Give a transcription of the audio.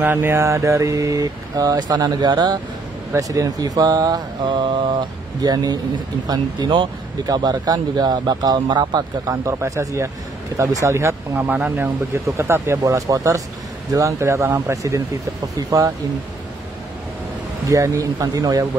Dari Istana Negara, Presiden FIFA Gianni Infantino dikabarkan juga bakal merapat ke kantor PSSI ya. Kita bisa lihat pengamanan yang begitu ketat ya Bola Spotters jelang kedatangan Presiden FIFA Gianni Infantino ya.